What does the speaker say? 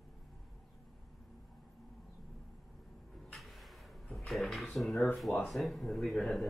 Okay, we'll do some nerve flossing. And leave your head there.